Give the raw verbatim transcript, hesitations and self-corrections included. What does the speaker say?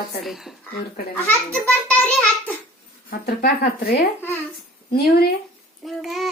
ತಡಿ, ಇವ್ರ ಕಡೆ. ಹತ್ತು ಬರ್ತಾವ್ರಿ, ಹತ್ತು. ಹತ್ತು ರೂಪಾಯಿ ಹತ್ರಿ. ಹಾ. ನೀವ್ರಿ? ನಂಗ.